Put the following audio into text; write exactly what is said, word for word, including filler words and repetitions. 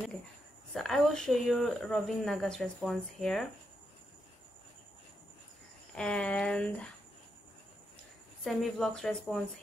Okay. So I will show you Roving Naga's response here and Semi Vlogs response.